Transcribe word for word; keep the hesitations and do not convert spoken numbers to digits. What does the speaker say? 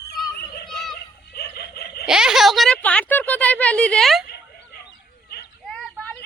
এ ওখানে পাথর কোথায় ফেলি রে?